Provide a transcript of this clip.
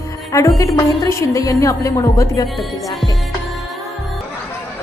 Advocate Mahendra Shinde यांनी आपले मनोगत व्यक्त केले आहे.